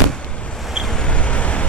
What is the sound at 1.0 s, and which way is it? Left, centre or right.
Vehicle, left.